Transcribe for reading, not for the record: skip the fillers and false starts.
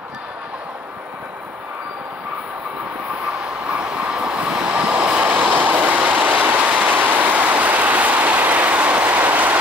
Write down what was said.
(no speech)